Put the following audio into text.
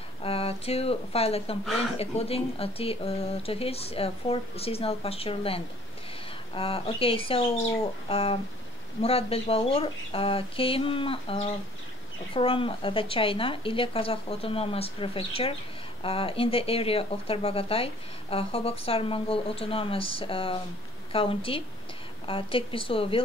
To file a complaint according to his four seasonal pasture land. Okay, so Murat Belbaur came from the China, Ile Kazakh Autonomous Prefecture, in the area of Tarbagatai, Hoboksar Mongol Autonomous County, Tekpisu.